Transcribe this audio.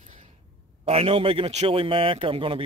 I know making a chili mac, I'm going to be